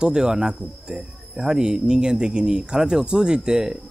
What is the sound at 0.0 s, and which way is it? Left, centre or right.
Speech, centre.